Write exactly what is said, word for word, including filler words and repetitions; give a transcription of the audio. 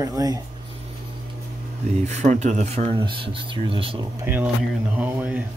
Currently, the front of the furnace is through this little panel here in the hallway.